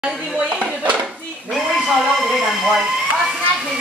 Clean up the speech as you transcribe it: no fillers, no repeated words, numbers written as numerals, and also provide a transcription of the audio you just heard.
Des moyens, mais pas petits. Oui, ils sont là, Audrey, dans le boîte. Ah, snack.